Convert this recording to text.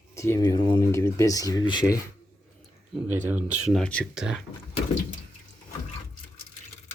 Diyemiyorum, onun gibi bez gibi bir şey. Ve de şunlar çıktı.